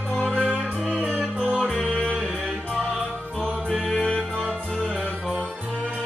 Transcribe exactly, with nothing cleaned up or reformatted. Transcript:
人一人が飛び立つ時。